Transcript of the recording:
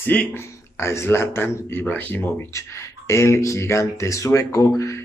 Sí, a Zlatan Ibrahimovic, el gigante sueco.